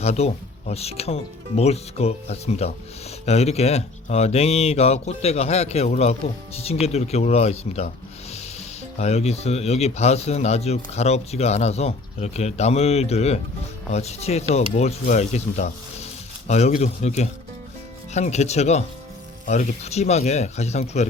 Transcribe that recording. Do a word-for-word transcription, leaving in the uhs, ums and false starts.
가도 어, 시켜 먹을 수 있을 것 같습니다. 야, 이렇게 어, 냉이가 꽃대가 하얗게 올라왔고 지칭개도 이렇게 올라와 있습니다. 아, 여기서 여기 밭은 아주 갈아엎지가 않아서 이렇게 나물들 어, 채취해서 먹을 수가 있겠습니다. 아, 여기도 이렇게 한 개체가 아, 이렇게 푸짐하게 가시상추가.